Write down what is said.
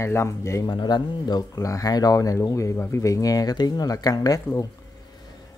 25, vậy mà nó đánh được là hai đôi này luôn quý vị. Và quý vị nghe cái tiếng nó là căng đét luôn.